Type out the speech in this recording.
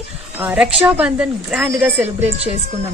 Rakshabandhan grand గా celebrate చేసుకున్నాం.